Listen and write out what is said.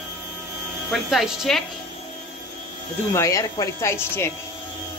Kwaliteitscheck. Dat doen wij, hè, de kwaliteitscheck.